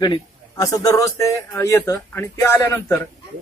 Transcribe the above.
गणित असं दररोज ते येतं आणि ते आल्यानंतर.